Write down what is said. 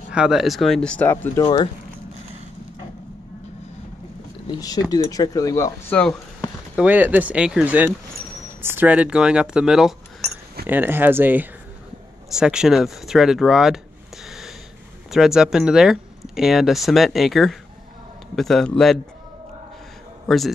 How that is going to stop the door. It should do the trick really well. So the way that this anchors in, it's threaded going up the middle, and it has a section of threaded rod threads up into there, and a cement anchor with a lead, or is it